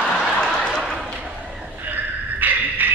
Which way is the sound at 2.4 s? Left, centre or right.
Right.